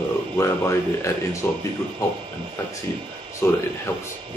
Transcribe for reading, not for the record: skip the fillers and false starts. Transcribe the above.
Whereby they add in sort of beetroot pulp and flaxseed so that it helps.